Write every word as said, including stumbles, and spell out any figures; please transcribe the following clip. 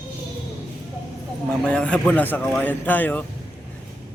Mamaya nga po nasa Kawayan tayo.